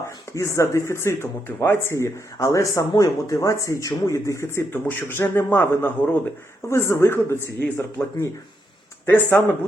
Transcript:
Із-за дефіциту мотивації, але самої мотивації чому є дефіцит? Тому що вже нема винагороди. Ви звикли до цієї зарплатні. Те саме буде.